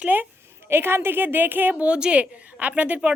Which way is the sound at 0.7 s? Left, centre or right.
Right.